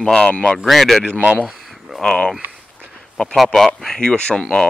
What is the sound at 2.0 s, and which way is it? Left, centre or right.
Speech, centre.